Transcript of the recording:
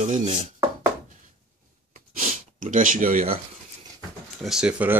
In there. But there you go, y'all. That's it for that.